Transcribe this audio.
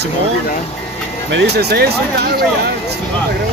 Simón. Me dices, soy tal, güey, ya.